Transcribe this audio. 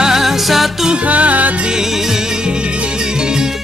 Satu hati.